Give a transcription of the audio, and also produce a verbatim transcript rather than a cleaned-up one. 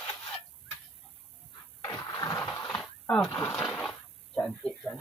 Okey. Cantik, cantik.